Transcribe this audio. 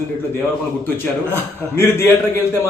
దేవరకొండ గుర్తొచ్చారు. మీరు థియేటర్కి వెళ్తే.